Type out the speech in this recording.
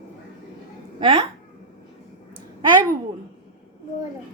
হ্যাঁ, এই বুবুন। বলো।